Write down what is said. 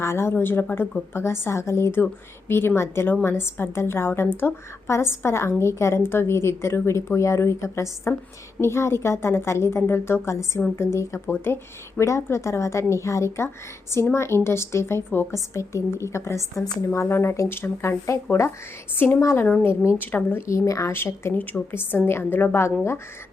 చాలా రోజుల పాటు గొప్పగా సాగలేదు. వీరి మధ్యలో మనస్పర్ధలు రావడంతో పరస్పర అంగీకారంతో వీరిద్దరూ విడిపోయారు. ఇక ప్రస్తుతం నిహారిక తన తల్లిదండ్రులతో కలిసి ఉంటుంది. ఇకపోతే విడాకుల తర్వాత నిహారిక సినిమా ఇండస్ట్రీపై ఫోకస్ పెట్టింది. ఇక ప్రస్తుతం సినిమాల్లో నటించడం కంటే కూడా సినిమాలను నిర్మించడంలో ఈమె ఆసక్తిని చూపిస్తుంది. అందులో భాగంగా.